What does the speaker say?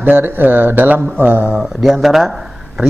Di antara.